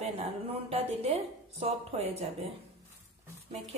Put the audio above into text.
না, নুনটা দিলে সফট হয়ে যাবে। মেখে।